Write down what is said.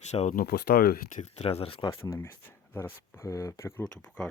Ще одну поставлю, і треба зараз класти на місце. Зараз прикручу, покажу.